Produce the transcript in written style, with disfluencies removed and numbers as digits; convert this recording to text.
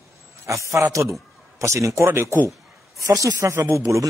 A faratɔ don, parce que nin kɔrɔ de ko force fɛn fɛn b'u bolo.